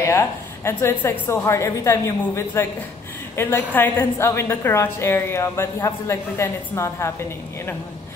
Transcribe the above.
And so it's like so hard every time you move, it's like it like tightens up in the crotch area, but you have to like pretend it's not happening, you know.